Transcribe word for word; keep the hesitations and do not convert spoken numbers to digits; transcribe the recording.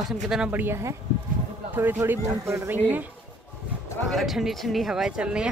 मौसम कितना बढ़िया है, थोड़ी थोड़ी बूंद पड़ रही है और ठंडी ठंडी हवाएं चल रही हैं।